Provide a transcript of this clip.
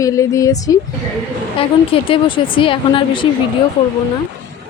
মেলে দিয়েছি। এখন খেতে বসেছি, এখন আর বেশি ভিডিও করব না।